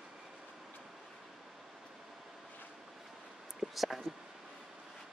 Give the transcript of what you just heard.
ស្អាត។